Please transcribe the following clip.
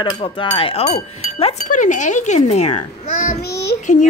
Edible dye. Oh, let's put an egg in there. Mommy. Can you?